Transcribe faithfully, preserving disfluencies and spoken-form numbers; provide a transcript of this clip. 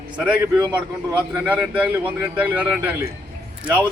ಸರಿಯಾಗಿ ಬಿಹೇವ್ ಮಾಡಿಕೊಂಡು ರಾತ್ರಿ ಹನ್ನೆರಡು ಗಂಟೆ ಆಗಲಿ, ಒಂದು ಗಂಟೆ ಆಗಲಿ, ಎರಡು ಗಂಟೆ ಆಗಲಿ, ಯಾವುದೇ.